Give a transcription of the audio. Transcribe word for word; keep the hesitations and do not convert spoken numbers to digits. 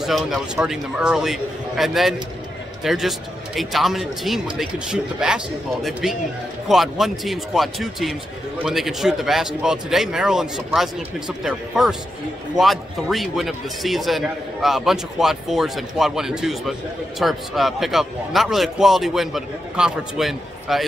Zone that was hurting them early, and then they're just a dominant team when they can shoot the basketball. They've beaten quad one teams, quad two teams when they can shoot the basketball. Today, Maryland surprisingly picks up their first quad three win of the season. Uh, a bunch of quad fours and quad one and twos, but Terps uh, pick up not really a quality win, but a conference win. Uh,